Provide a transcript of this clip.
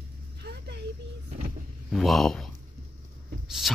Hi, babies. Whoa.